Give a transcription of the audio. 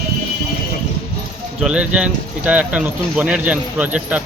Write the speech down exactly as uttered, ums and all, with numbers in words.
জলের যেন এটা একটা নতুন বনের যেন প্রজেক্টটা।